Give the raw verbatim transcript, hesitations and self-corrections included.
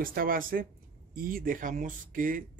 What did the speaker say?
Esta base y dejamos que